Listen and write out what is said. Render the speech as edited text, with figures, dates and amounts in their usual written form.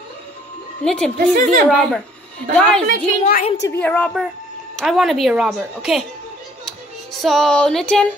Nitin, please be a robber. Guys, do you want him to be a robber? I want to be a robber. Okay. So, Nitin.